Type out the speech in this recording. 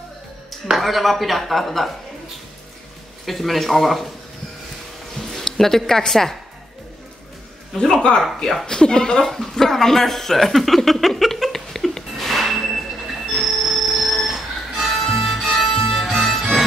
Mä yritän vaan pidättää tätä, että se menisi alas. No tykkääks sä? No sillä on karkkia. Mutta vähän mössöä.